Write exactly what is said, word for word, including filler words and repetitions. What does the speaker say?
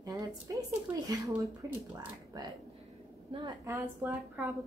And it's basically gonna look pretty black, but not as black probably.